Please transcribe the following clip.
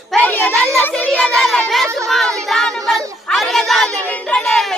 பெரியதல்ல சிறியதல்ல பேசுமாறு தானுமல் அரியதாக நின்ற நேர்மை.